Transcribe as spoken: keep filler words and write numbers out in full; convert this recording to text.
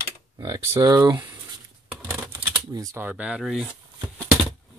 Like so. Reinstall our battery.